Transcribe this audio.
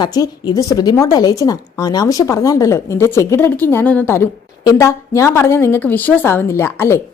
സച്ചി, ഇത് ശ്രുതിമോളുടെ അലേച്ചനാ. അനാവശ്യം പറഞ്ഞാലുണ്ടല്ലോ നിന്റെ ചെകിടടിക്ക് ഞാനൊന്ന് തരും. എന്താ ഞാൻ പറഞ്ഞ നിങ്ങൾക്ക് വിശ്വാസമാവുന്നില്ല അല്ലേ?